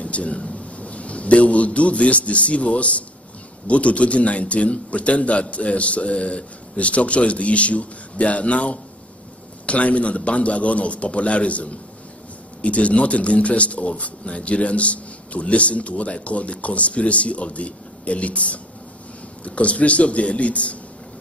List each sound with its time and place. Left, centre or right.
0.0 s a man's voice: left